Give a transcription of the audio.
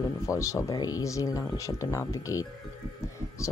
Falls. So very easy lang siya to navigate. So